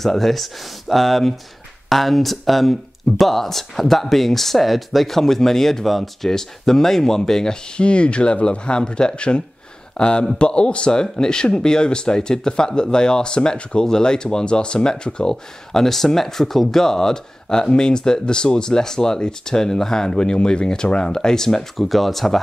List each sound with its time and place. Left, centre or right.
0.0 s speech: centre; by 15.3 s left
15.7 s speech: centre
21.7 s speech: centre